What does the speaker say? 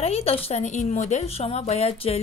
برای داشتن این مدل شما باید.